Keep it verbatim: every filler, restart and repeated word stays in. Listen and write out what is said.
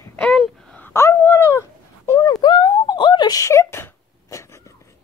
And I wanna, I wanna go on a ship.